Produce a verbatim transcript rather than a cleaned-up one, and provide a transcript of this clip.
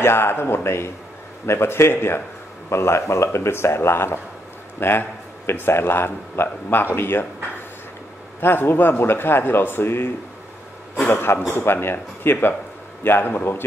ยาทั้งหมดใน ในประเทศเนี่ยมันหลายมันเป็นเป็นแสนล้านหรอกนะเป็นแสนล้านมากกว่านี้เยอะ ถ้าสมมติว่ามูลค่าที่เราซื้อ ที่เราทำอยู่ทุกวันเนี่ยเทียบกับยาทั้งหมดผม